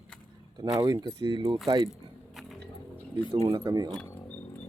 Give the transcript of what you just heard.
Tanawin kasi low tide. Dito muna kami, oh.